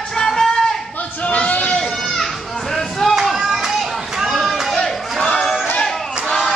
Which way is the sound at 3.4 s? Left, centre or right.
Centre.